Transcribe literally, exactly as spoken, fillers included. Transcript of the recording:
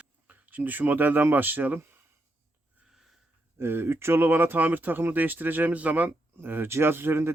Şimdi şu modelden başlayalım. üç yollu vana tamir takımını değiştireceğimiz zaman cihaz üzerinde